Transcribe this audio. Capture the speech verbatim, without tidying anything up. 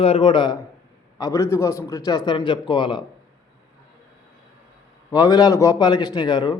గారు కూడా అభివృద్ధి కోసం కృషి చేస్తారని చెప్పుకోవాలా. వావిలాల గోపాలకృష్ణ గారు.